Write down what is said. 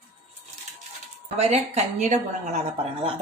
അവരെ കഞ്ഞിയുടെ ഗുണങ്ങളാണ് പറയണത്.